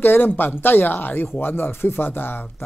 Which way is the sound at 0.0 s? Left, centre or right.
Left.